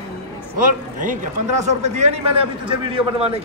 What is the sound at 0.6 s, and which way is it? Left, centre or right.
A man's voice, right.